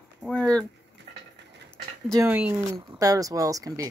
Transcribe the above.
We're doing about as well as can be